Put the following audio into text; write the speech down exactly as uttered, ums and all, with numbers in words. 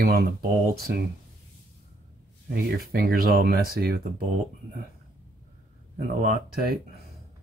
On the bolts, and you get your fingers all messy with the bolt and the, and the Loctite.